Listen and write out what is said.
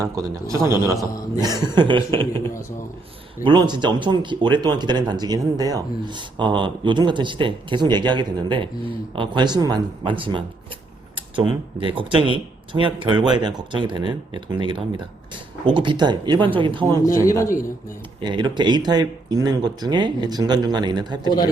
많았거든요. 추석 연휴라서. 아, 네. 추석 연휴라서. 물론 진짜 엄청 오랫동안 기다린 단지긴 한데요. 요즘 같은 시대에 계속 얘기하게 되는데 관심은 많지만 좀 이제 걱정이 청약 결과에 대한 걱정이 되는 동네이기도 합니다. 59 B타입 일반적인 타원 구조입니다. 일반적이네요. 네. 예, 이렇게 A타입 있는 것 중에 중간중간에 있는 타입들이에요.